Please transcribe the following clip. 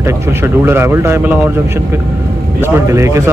Actual scheduled arrival time है Lahore junction पे, इसमें डिले के साथ।